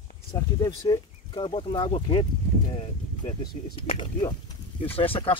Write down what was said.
Isso aqui deve ser, o cara bota na água quente, Beto, esse bicho aqui, ó. Ele sai essa casca.